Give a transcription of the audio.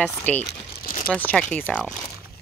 Best date. Let's check these out.